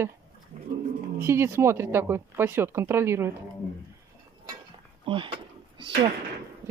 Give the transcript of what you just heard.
Сидит, смотрит такой, пасет, контролирует. Ой, все.